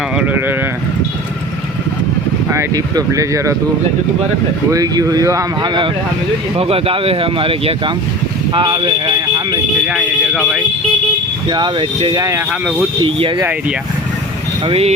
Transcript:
આ tiptop ledger હતું, હોઈ ગયું. જો આમ સામે ભગત આવે છે અમારે ક્યાં કામ. આ આવે છે અહીંયા સામે જ છે, જાય જગા ભાઈ ત્યાં આવે જ છે, જાય સામે ભૂટકી ગયા, જાય રહ્યા હવે.